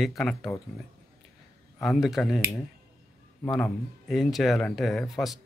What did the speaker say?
Connect అవుతుంది. అందుకని మనం ఏం చేయాలంటే ఫస్ట్.